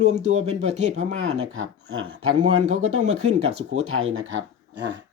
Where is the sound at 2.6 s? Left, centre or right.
Right.